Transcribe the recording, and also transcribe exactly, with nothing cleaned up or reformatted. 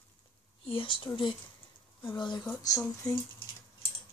Yesterday, my brother got something.